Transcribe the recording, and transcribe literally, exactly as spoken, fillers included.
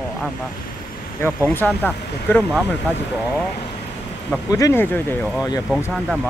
아마 내가 봉사한다 그런 마음을 가지고 막 꾸준히 해줘야 돼요. 예, 봉사한다.